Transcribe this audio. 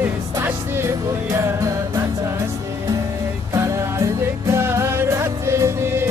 Taşlı bu yana taşlı, kararlı Karadeniz.